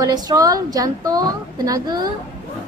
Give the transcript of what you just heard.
Kolesterol, jantung, tenaga.